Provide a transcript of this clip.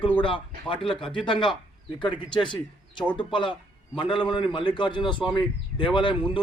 కూడా పార్టీలకు అతీతంగా ఇక్కడికి ఇచ్చేసి చౌటుప్పల మండలంలోని మల్లికార్జున స్వామి దేవాలయం ముందు.